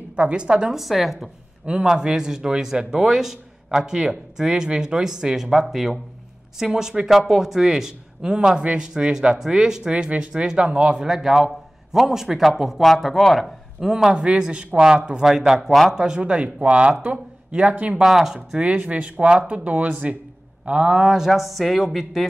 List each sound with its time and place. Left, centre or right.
0.1 s speech: right
0.7 s a woman's voice: centre
1.7 s speech: centre
12.8 s a woman's voice: centre
15.2 s speech: centre; by 18.0 s right
18.0 s speech: centre
18.5 s speech: right
21.3 s a woman's voice: centre